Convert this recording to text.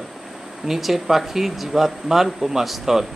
নিচের পাখি জীবাত্মার উপমাস্থল।